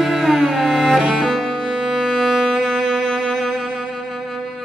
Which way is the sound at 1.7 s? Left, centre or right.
Right.